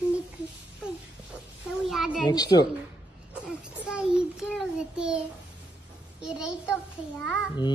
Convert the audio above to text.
Next. Next.